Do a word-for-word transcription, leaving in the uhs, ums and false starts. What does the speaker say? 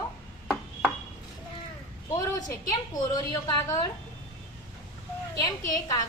કોરો છે. કેમ કોરો રહ્યો કાગળ? કેમ કે કાગળ.